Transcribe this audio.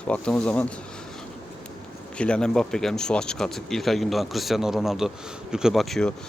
Baktığımız zaman Kylian Mbappe gelmiş, sol açık artık. İlkay Gündoğan, Cristiano Ronaldo, Lukebakio.